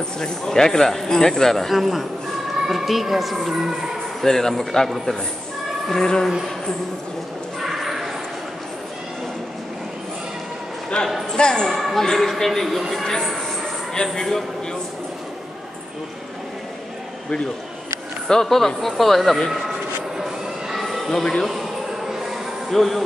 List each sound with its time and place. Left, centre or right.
0.2 s a woman's voice: centre
4.2 s speech: centre
7.6 s a sound: centre
10.9 s speech: centre
11.6 s a woman's voice: centre
14.0 s speech: left
18.3 s speech: centre
20.2 s a sound: centre
21.1 s speech: centre
21.5 s a sound: centre
22.7 s a woman's voice: centre